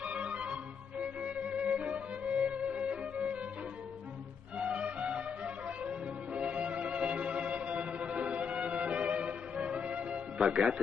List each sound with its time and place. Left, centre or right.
0.0 s music: right
4.6 s music: right